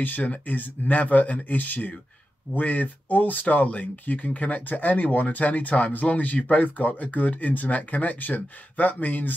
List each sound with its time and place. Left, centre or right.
0.0 s speech: left